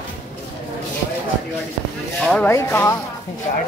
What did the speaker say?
और भाई कहाँ?